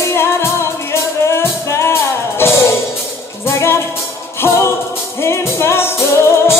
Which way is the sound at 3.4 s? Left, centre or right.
Left.